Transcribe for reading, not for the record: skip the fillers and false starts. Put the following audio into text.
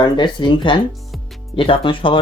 ব্র্যান্ডের ceiling fan, যেটা আপনার সবার।